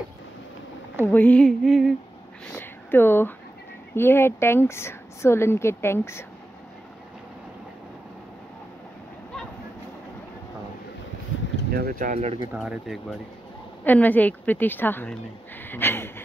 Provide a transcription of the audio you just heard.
वही तो ये है टैंक्स, सोलन के टैंक्स। हाँ, यहाँ पे चार लड़के नहा रहे थे एक बारी। उनमें से एक प्रीतिश था। नहीं।